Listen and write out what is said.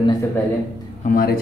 करने से पहले हमारे।